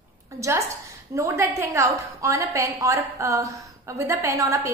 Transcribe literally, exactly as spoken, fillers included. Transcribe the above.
Just note that thing out on a pen or uh, with a pen on a paper.